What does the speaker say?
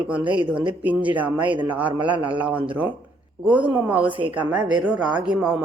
வந்து இது வந்து பிஞ்சிடாமல் இது நார்மலாக நல்லா வந்துடும். கோதுமை மாவு சேர்க்காம வெறும் ராகி மாவு.